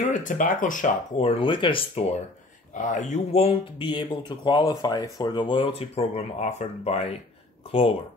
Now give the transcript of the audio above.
If you're a tobacco shop or liquor store, you won't be able to qualify for the loyalty program offered by Clover.